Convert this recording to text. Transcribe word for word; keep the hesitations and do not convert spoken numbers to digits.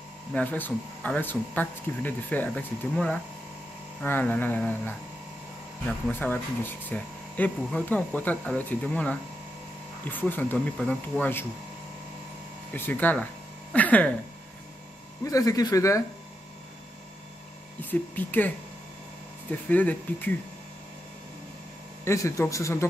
Mais avec son, avec son pacte qu'il venait de faire avec ce démon-là, ah là là là là là, il a commencé à avoir plus de succès. Et pour rentrer en contact avec ce démon-là, il faut s'endormir pendant trois jours. Et ce gars-là, vous savez ce qu'il faisait? Il se piquait. Il se faisait des piqûres. Et ce, ce son